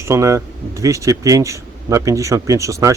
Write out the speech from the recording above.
205 na 55 16.